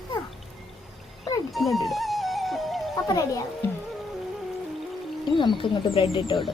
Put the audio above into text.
Bread ഇടും. അപ്പൊ റെഡിയാവും. ഇനി നമുക്ക് ഇങ്ങോട്ട് ബ്രെഡ് ഇട്ട് കൊടുക്കാം.